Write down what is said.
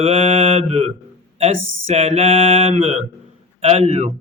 Es-Selamü. El.